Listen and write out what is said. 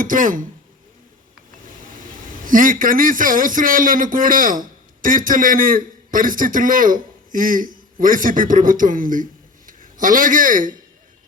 ప్రభుత్వం ఈ కనీస అవసరాలను కూడా తీర్చలేని పరిస్థితుల్లో ఈ వైసీపీ ప్రభుత్వం ఉంది. అలాగే.